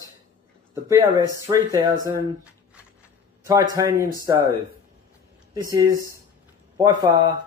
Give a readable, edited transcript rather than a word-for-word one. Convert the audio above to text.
The BRS 3000 titanium stove. This is by far